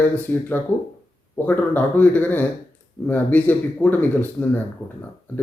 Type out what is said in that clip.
5 సీట్లకు 1-2 అటు ఇటుగానే బీజేపీ కూటమి గెలుస్తుందని నేను అనుకుంటున్నాను. అంటే.